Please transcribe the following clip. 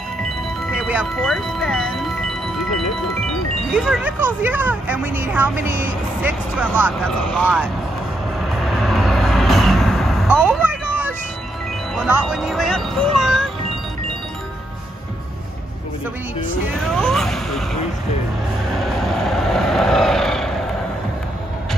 Okay, we have 4 spins. These are nickels, too. These are nickels, yeah. And we need how many? 6 to unlock. That's a lot. Oh my gosh. Well, not when you land 4. So we need 2. And 3 spins.